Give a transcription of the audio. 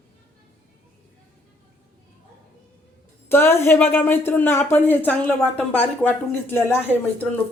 तर हे बघा मैत्रिणी, आपण हे चांगलं वाटण बारीक वाटून घेतलेलं आहे मैत्रिणी.